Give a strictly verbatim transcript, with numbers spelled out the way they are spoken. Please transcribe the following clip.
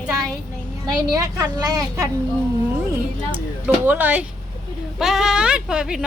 ใจในเนี้ยคันแรกคัน หรูเลย ป้าดพ่อพี่